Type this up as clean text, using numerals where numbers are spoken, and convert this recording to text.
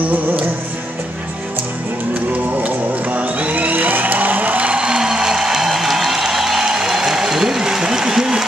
Dankeschön.